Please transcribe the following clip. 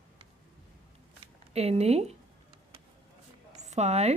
Any 5.